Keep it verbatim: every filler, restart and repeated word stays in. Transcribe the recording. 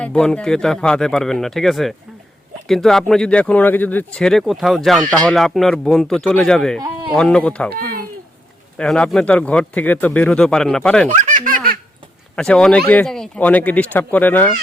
বোনকে তো ফালাতে পারবেন না, ঠিক আছে? কিন্তু আপনি যদি এখন ওনাকে যদি ছেড়ে কোথাও যান, তাহলে আপনার বোন তো চলে যাবে অন্য কোথাও। এখন আপনি তো আর ঘর থেকে তো বের হতে পারেন না, পারেন? না। আচ্ছা, অনেকে অনেকে ডিস্টার্ব করে না?